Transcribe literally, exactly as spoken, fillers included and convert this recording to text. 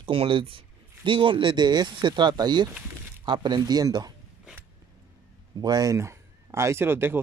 Como les digo, de eso se trata, ir aprendiendo. Bueno, ahí se los dejo.